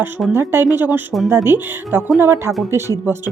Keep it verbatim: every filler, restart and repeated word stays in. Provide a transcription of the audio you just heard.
আর সন্ধ্যার টাইমে যখন সন্ধ্যা দিই তখন আবার ঠাকুরকে শীতবস্ত্র।